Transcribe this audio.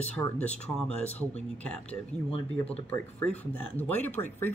This hurt and this trauma is holding you captive. You want to be able to break free from that. And the way to break free